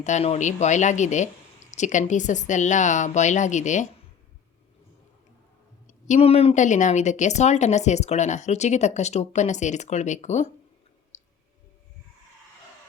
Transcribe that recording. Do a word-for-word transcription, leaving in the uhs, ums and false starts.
ಅಂತ ನೋಡಿ, ಬಾಯ್ಲ್ ಆಗಿದೆ. ಚಿಕನ್ ಪೀಸಸ್ ಎಲ್ಲ ಬಾಯ್ಲ್ ಆಗಿದೆ. ಈ ಮೂಮೆಂಟಲ್ಲಿ ನಾವು ಇದಕ್ಕೆ ಸಾಲ್ಟನ್ನು ಸೇರಿಸ್ಕೊಳ್ಳೋಣ. ರುಚಿಗೆ ತಕ್ಕಷ್ಟು ಉಪ್ಪನ್ನು ಸೇರಿಸ್ಕೊಳ್ಬೇಕು.